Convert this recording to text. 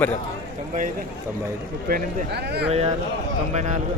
95. 95. 38 26 94.